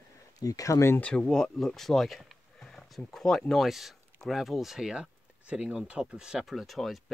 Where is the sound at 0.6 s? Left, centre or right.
Left.